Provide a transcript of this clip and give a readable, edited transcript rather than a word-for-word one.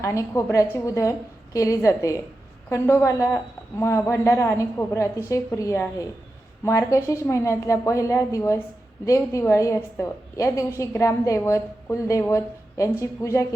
आणि खोबऱ्याची उधळण केली जाते. खंडोबाला भंडारा आणि खोबरं अतिशय प्रिय आहे. मार्गशीर्ष महिन्यातला पहिला दिवस देवदिवाळी असतं. या दिवशी ग्रामदैवत, कुलदैवत यांची पूजा.